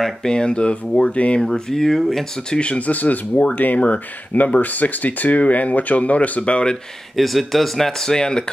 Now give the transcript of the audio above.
Band of Wargame Review Institutions. This is Wargamer number 62, and what you'll notice about it is it does not say on the